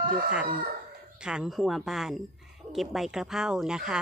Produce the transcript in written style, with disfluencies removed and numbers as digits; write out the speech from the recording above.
อยู่ข้างฮั้วบ้าน เก็บใบกะเพรานะคะ